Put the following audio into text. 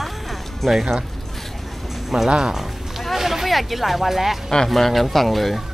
ไหนคะ มาล่าเหรอ ถ้าจะน้องก็อยากกินหลายวันแล้ว อ่ะ มางั้นสั่งเลย